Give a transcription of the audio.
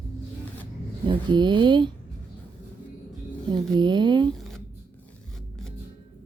여기, 여기.